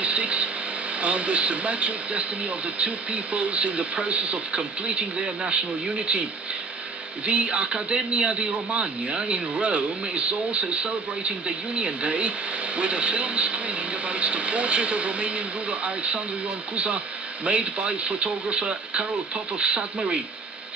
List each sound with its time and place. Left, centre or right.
0.0 s a sound: right
1.0 s a man's voice: right
7.2 s a man's voice: right